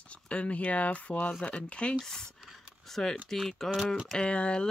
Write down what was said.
in here for the in case. So do you go a